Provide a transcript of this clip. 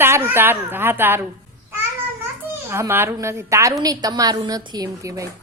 તારું, તારું, હા, તારું. હા, મારું નથી, તારું નહીં, તમારું નથી એમ કે ભાઈ.